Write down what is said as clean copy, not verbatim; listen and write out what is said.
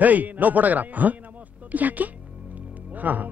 Hey, no photograph. ಯಾಕೆ?